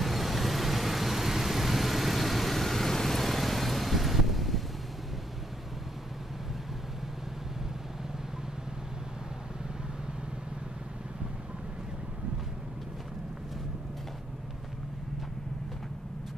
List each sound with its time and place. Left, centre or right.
0.0 s vehicle: centre